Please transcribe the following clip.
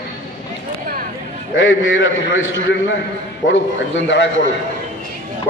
এই মেয়েরা, তোমরা স্টুডেন্ট না? পড়ো, একজন দাঁড়ায় পড়ো।